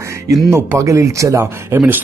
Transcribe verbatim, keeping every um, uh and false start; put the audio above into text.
ഇന്നു പകലിൽ ചില ആമേൻ.